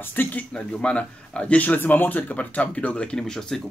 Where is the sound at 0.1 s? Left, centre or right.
Left.